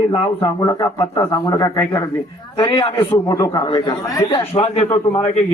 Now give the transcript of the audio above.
नाव सांगू नका, पत्ता सांगू नका, काही गरज नाही, तरी आम्ही सुमोटो कारवाई करणार. ठीक आहे, विश्वास देतो तुम्हाला की.